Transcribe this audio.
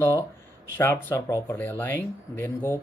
The shafts are properly aligned, then go.